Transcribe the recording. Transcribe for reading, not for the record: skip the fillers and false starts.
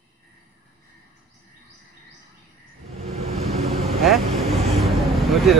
120.